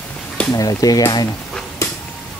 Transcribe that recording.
Này là tre gai nè.